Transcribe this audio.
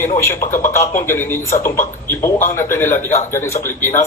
No siya pagkabakakon gani sa atong paggibuang natin nila diha gani sa Pilipinas.